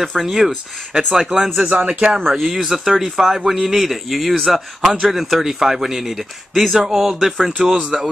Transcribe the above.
Different use. It's like lenses on a camera. You use a 35 when you need it. You use a 135 when you need it. These are all different tools.